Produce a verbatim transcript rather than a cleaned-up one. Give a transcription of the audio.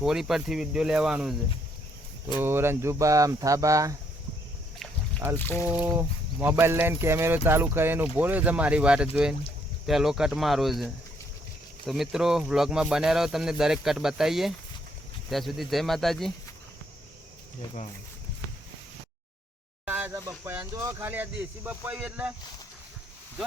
થોડી પરથી વિડીયો લેવાનું છે. તો રંજુબા, અમથાબા, અલ્પો મોબાઈલ લઈને કેમેરો ચાલુ કરીને ઊભો રહ્યો છે મારી વાટ જોઈને. પહેલો કટ મારો છે. તો મિત્રો, વ્લોગમાં બન્યા રહો, તમને દરેક કટ બતાવીએ. ત્યાં સુધી જય માતાજી. આ છે બપ્પા. જો ખાલી આ દેશી બપ્પા એટલે. જો.